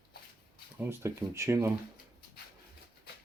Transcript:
Ось таким чином.